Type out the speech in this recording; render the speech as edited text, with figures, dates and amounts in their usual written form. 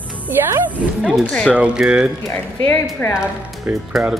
Yeah? You did so good. We are very proud. Very proud of